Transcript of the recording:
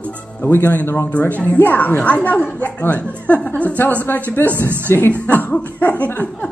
Are we going in the wrong direction here? Yeah, I know. Yeah. All right. So tell us about your business, Jean. Okay.